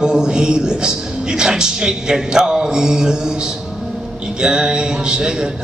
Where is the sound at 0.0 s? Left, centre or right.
Centre.